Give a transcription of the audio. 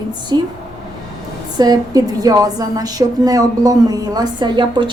Це підв'язана, щоб не обломилася. Я